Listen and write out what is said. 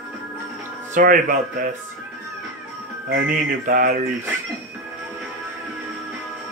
Sorry about this. I need new batteries.